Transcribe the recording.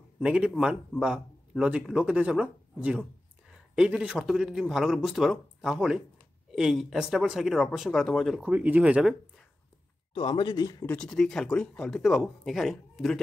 Negative মান বা logic লোকে ধরেছি আমরা 0। এই দুটি শর্তকে যদি তুমি ভালো করে বুঝতে পারো তাহলে এই অ্যাস্টেবল সার্কিটের অপারেশন করা তোমার জন্য খুবই ইজি হয়ে যাবে। তো আমরা যদি একটু চিত্রের দিকে খেয়াল করি তাহলে দেখতে পাবো এখানে দুটি।